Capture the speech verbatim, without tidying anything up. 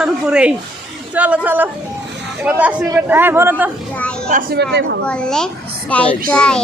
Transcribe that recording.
উপরেই। চলো চলো, এবার তাসরিফেরটা। হ্যাঁ, বলো তো। তাসরিফেরটাই ভালো। করলে।